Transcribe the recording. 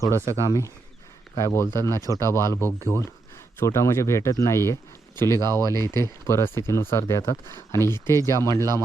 थोडंसं का आम्ही काय बोलतात ना, छोटा बालभोग घेऊन, छोटा म्हणजे भेटत नाही आहे ॲक्च्युली, गाववाले इथे परिस्थितीनुसार देतात. आणि इथे ज्या मंडला.